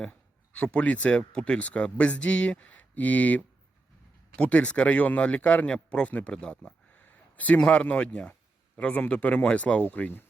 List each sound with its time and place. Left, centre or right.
0.0 s speech: centre
6.9 s speech: left